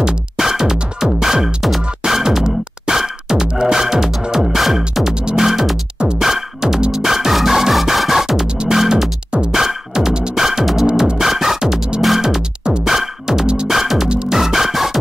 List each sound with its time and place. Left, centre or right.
0.0 s music: centre
5.1 s music: right
5.4 s music: centre
12.8 s music: centre
14.0 s music: right
14.3 s music: centre